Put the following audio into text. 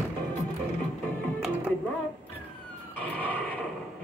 Good luck.